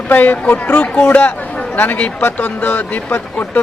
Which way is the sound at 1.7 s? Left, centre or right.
Left.